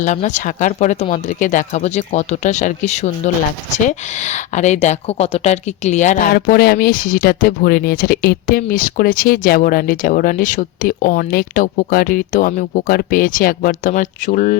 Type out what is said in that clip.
পারলাম না, ছাকার পরে তোমাদেরকে দেখাবো যে কতটা আর কি সুন্দর লাগছে। আর এই দেখো কতটা আর কি ক্লিয়ার। তারপরে আমি এই শিশিটাতে ভরে নিয়েছি। আর এতে মিস করেছি জাবোরানি। জাবোরানি সত্যি অনেকটা উপকারিত, আমি উপকার পেয়েছি। একবার তো আমার চুল